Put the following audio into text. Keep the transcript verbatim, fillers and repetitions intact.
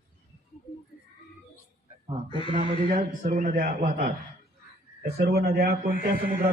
हा, कोकणामध्ये ज्या सर्व नद्या वाहतात त्या सर्व नद्या कोणत्या समुद्रात?